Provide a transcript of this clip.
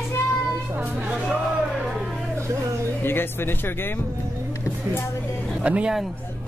You guys finish your game? Ano yan?